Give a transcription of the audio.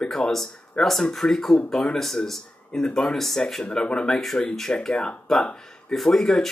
because there are some pretty cool bonuses in the bonus section that I want to make sure you check out. But before you go